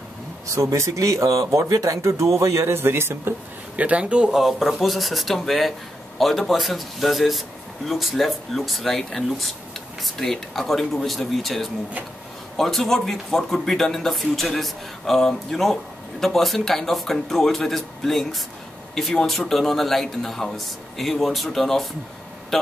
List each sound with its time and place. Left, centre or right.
0.6 s speech: right
3.7 s speech: right
4.3 s a man's voice: centre